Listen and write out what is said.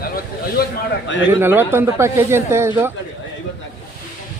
ನೋಡಿ, 41 ರೂಪಾಯಿ ಕೆಜಿ ಅಂತೆ ಇದು.